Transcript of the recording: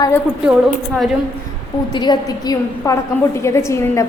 കുട്ടികളും അവരും പൂത്തിരി കത്തിക്കുകയും പടക്കം പൊട്ടിക്കുകയൊക്കെ ചെയ്യുന്നുണ്ട്.